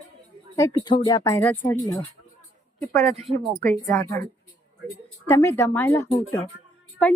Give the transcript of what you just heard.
एक थोड्या पायऱ्या चढलं की परत ही मोकळी जागा. त्यामुळे दमायला होतं. पण.